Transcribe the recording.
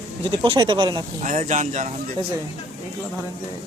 যদি পোষাইতে পারেন আপনি। হ্যাঁ, যান যান, ঠিক আছে, এগুলো ধরেন যে।